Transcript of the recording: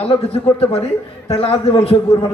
ভালো কিছু করতে পারি তাহলে আজীবন সখীপুর।